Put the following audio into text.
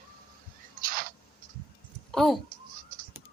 เอ้า